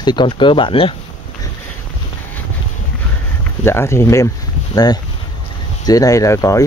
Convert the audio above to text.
Thì còn cơ bản nhá. Giá thì mềm. Đây. Dưới này là có.